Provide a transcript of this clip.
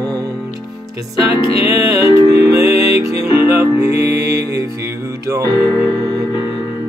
'Cause I can't make you love me if you don't.